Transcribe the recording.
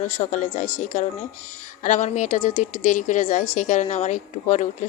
সকালে যায় সেই কারণে। আর আমার মেয়েটা যেহেতু একটু দেরি করে যায় সেই কারণে আমার একটু পরে উঠলে।